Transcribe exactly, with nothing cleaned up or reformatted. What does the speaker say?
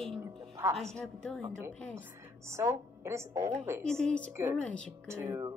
in the past. I have done in the Okay. past. So it is always It is good always good to.